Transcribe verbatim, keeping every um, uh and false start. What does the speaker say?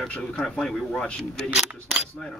Actually, it was kind of funny. We were watching videos just last night on.